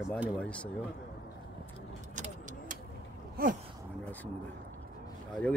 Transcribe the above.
많이 와 있어요. 많이 왔습니다. 자, 여기.